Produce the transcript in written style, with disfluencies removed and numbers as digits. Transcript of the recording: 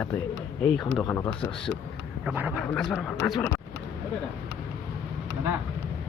ইয়াতে এইখন দোকানত আছোঁ। ৰ'বা ৰ'বা ৰ'বা, নাচবা ৰ'বা, নাচবা ৰ'বা। দাদা।